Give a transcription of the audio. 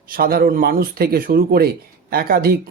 সাধারণ মানুষ থেকে শুরু করে একাধিক।